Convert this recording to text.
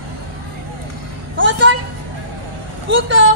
Selesai. Buka.